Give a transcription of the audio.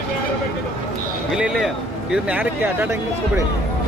ಇಲ್ಲ ಇಲ್ಲ, ಇದನ್ನ ಯಾರಕ್ಕೆ ಅಡ್ಡಾಡಂಗೆ ನಿಲ್ಸ್ಕೊಬಿಡಿ.